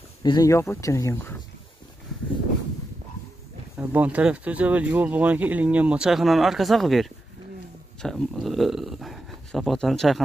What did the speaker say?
Bizdan yopib o'tgan ekan. Bu tarafda o'zi avval yo'l bo'lgan ekan, ilingan bu choyxonani orqasiga ber. Zapatani choyxona.